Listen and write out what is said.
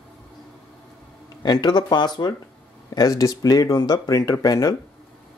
Enter the password as displayed on the printer panel.